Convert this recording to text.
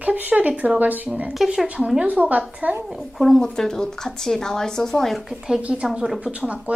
캡슐이 들어갈 수 있는 캡슐 정류소 같은 그런 것들도 같이 나와 있어서 이렇게 대기 장소를 붙여놨고요.